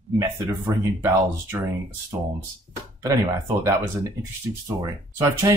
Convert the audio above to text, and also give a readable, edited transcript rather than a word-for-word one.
method of ringing bells during storms. But anyway, I thought that was an interesting story. So I've changed